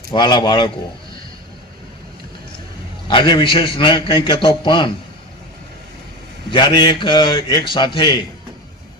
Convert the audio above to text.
વાલા બાળકો, આજે વિશેષ ન કંઈ કહેતો, પણ જ્યારે એક સાથે.